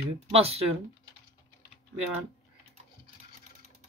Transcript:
Gibi basıyorum. Ve hemen.